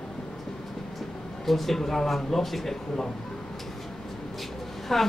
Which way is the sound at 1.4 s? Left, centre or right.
Centre.